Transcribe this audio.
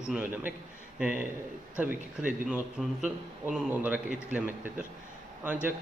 Ödemek tabii ki kredi notunuzu olumlu olarak etkilemektedir. Ancak